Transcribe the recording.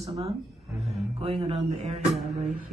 Going around the area right.